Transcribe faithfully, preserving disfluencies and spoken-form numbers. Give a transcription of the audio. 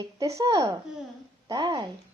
দেখতেছ? তাই?